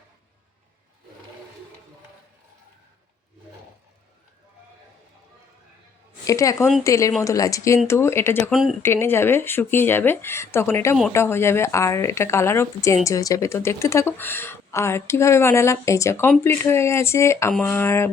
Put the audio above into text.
এটা এখন তেলের মতো লাগছে, কিন্তু এটা যখন টেনে যাবে, শুকিয়ে যাবে, তখন এটা মোটা হয়ে যাবে আর এটা কালারও চেঞ্জ হয়ে যাবে। তো দেখতে থাকো আর কিভাবে বানালাম। এই যে কমপ্লিট হয়ে গেছে আমার।